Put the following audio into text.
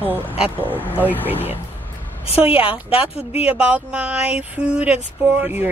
Apple, no ingredient. So yeah, that would be about my food and sport. You're